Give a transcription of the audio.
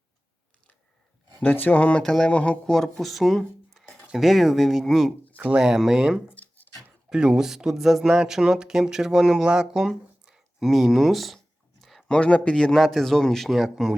До цього металевого корпусу вивів вивідні клеми, плюс тут зазначено таким червоним лаком, мінус. Можна під'єднати зовнішній акумулятор.